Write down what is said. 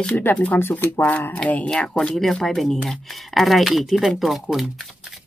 ชีวิตแบบมีความสุขดีกว่าอะไรอย่างเงี้ยคนที่เลือกไพ่ใบนี้นะอะไรอีกที่เป็นตัวคุณ